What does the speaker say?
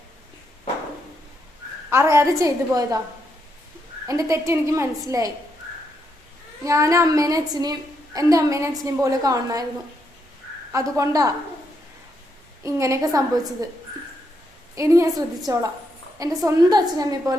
അറിയാതെ ചെയ്തു പോയതാ. എന്റെ തെറ്റെനിക്ക് മനസ്സിലായി. ഞാൻ അമ്മേനെ അച്ഛനെയും എന്റെ അമ്മേനെ അച്ഛനെയും പോലെ കാണണമായിരുന്നു. അതുകൊണ്ടാ ഇങ്ങനെയൊക്കെ സംഭവിച്ചത്. ഇനി ഞാൻ ശ്രദ്ധിച്ചോളാം. എന്റെ സ്വന്തം അച്ഛനമ്മയെ പോലെ.